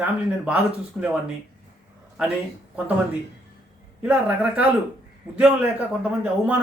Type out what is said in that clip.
Family నేను బాగా చూసుకునేవాడిని అని కొంతమంది, ఇలా రకరకాలు ఉద్యోగం లేక కొంతమంది అవమానం.